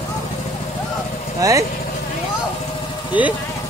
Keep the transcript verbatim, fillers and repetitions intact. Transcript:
हैं जी।